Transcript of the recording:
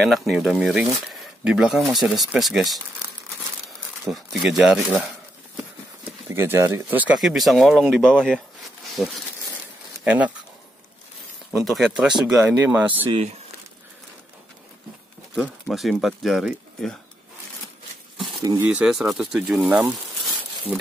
Enak nih, udah miring. Di belakang masih ada space guys. Tuh, 3 jari lah. 3 jari. Terus kaki bisa ngolong di bawah ya. Tuh. Enak. Untuk headrest juga ini masih tuh, masih 4 jari ya. Tinggi saya 176.